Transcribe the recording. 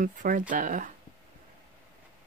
For the